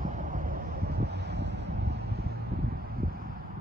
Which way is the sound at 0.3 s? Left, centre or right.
Right.